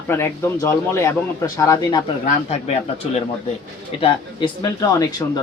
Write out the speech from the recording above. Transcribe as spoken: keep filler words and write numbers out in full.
আপনার একদম ঝলমলে এবং আপনার সারাদিন আপনার ঘ্রাণ থাকবে আপনার চুলের মধ্যে। এটা স্মেলটা অনেক সুন্দর।